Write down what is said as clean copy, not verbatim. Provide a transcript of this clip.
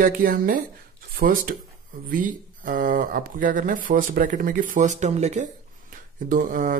क्या किया हमने, फर्स्ट we आपको क्या करना है, फर्स्ट ब्रैकेट में कि फर्स्ट टर्म लेके दो।